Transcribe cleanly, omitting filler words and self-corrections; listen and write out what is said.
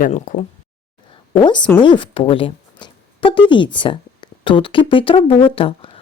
Ось ми і в полі. Подивіться, тут кипить робота.